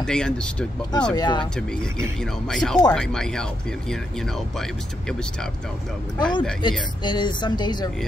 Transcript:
They understood what was important to me. You know, my health, my health. You know, but it was tough though with that year. It is. Some days are